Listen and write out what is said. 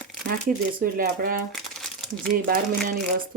નાખી દઈશું, એટલે આપણા જે 12 મહિનાની વસ્તુ.